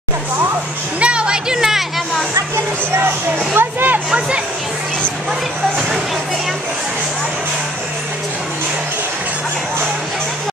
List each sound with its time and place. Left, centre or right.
0.9 s music: right
3.5 s speech: right